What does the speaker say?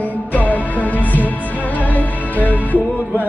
กอดครั้งสุดท้ายและพูดว่า